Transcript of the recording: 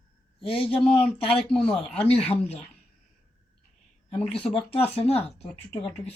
এই যেমন তারেক মনোয়ার, আমির হামজা, এমন কিছু বক্তা আছে না, তো ছোটোখাটো কিছু।